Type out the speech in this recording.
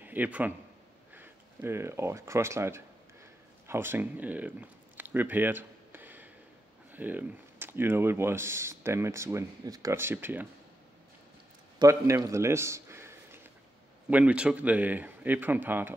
apron or crossslide housing repaired. You know, it was damaged when it got shipped here. But nevertheless, when we took the apron part